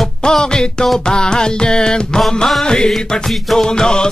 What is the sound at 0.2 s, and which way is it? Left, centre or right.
Music, left.